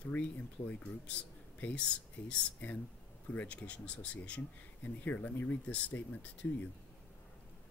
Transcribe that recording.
Three employee groups, PACE, ACE, and Poudre Education Association. And here, let me read this statement to you.